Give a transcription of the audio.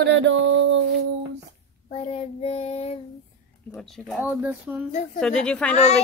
What are those? What is this? What you got? All this one. So did you find all the